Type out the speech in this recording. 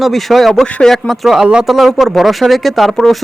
বিষয়, অবশ্যই একমাত্র আল্লাহ তাআলার উপর ভরসা রেখে তারপর ওষুধ।